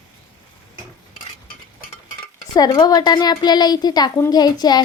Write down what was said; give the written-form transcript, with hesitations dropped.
सर्व वाटाणे आपल्याला इथे टाकून घ्यायचे आहे.